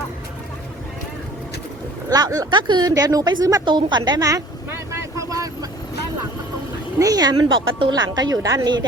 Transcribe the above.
เราก็คือเดี๋ยวหนูไปซื้อมะตูมก่อนได้ไหม ไม่ไม่เพราะว่าด้านหลังมันตรงไหน นี่ไงมันบอกประตูหลังก็อยู่ด้านนี้。